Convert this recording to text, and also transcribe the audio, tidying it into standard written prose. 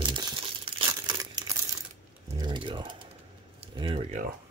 There we go. There we go.